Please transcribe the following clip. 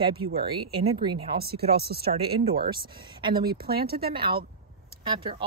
February in a greenhouse. You could also start it indoors. And then we planted them out after